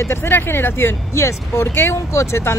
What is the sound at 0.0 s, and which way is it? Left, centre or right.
Speech, left.